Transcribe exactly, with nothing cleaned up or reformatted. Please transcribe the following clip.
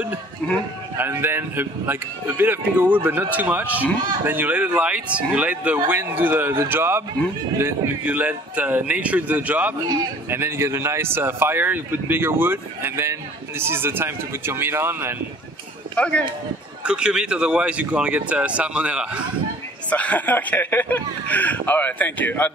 Mm-hmm. And then uh, like a bit of bigger wood, but not too much. Mm-hmm. Then you let it light, you let the wind do the, the job, Mm-hmm. then you let uh, nature do the job, and then you get a nice uh, fire, you put bigger wood, and then this is the time to put your meat on and Okay. cook your meat, otherwise you're gonna get uh, salmonella. So, okay. All right, thank you. Uh,